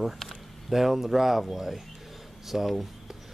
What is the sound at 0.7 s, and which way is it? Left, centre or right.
Speech, centre.